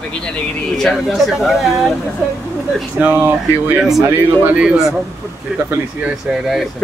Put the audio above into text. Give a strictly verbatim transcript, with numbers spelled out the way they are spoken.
Pequeña alegría. Muchas gracias. No, qué bueno, me alegro, me alegro. Esta felicidad se agradece.